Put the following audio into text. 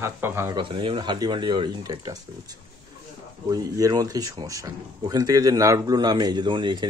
হাত পা ভাঙার কথা নেই, যেমন হাড্ডি মাড্ডি ওর ইনট্যাক্ট আছে, বুঝছো? ওই ইয়ের মধ্যেই সমস্যা। ওখান থেকে যে নার্ভগুলো নামে, যে যেমন এখানে।